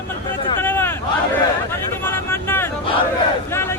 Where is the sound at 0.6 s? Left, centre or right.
Centre.